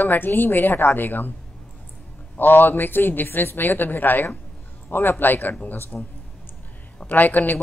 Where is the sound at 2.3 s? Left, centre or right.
Left.